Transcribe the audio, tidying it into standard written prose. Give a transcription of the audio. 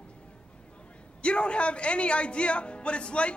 You don't have any idea what it's like.